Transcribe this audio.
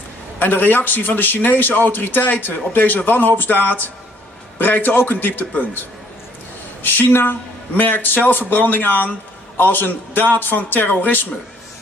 En de reactie van de Chinese autoriteiten op deze wanhoopsdaad bereikte ook een dieptepunt. China merkt zelfverbranding aan als een daad van terrorisme.